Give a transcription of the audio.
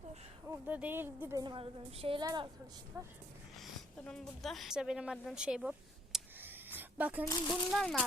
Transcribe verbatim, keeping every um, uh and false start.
Dur, orada değildi benim aradığım şeyler arkadaşlar. Durun burada. İşte benim aradığım şey bu. Bakın bundan.